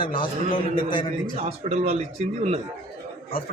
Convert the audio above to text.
హాస్పిటల్లో డెత్ అయినట్టు. హాస్పిటల్ వాళ్ళు ఇచ్చింది ఉన్నది. హాస్పిటల్.